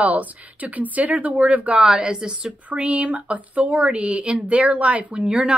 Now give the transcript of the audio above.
To consider the Word of God as the supreme authority in their life when you're not.